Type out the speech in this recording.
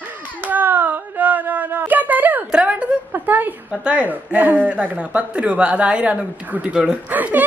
No, no, no, no. തരൂ. എത്ര വേണ്ടത്? 10,000. 10,000. ഇതാക്കണ 10 രൂപ, അത് 1000 ആണ് കൂട്ടിക്കോളൂ.